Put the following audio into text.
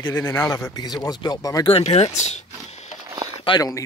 Get in and out of it because it was built by my grandparents. I don't need